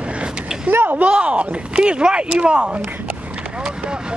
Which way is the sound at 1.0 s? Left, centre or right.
Right.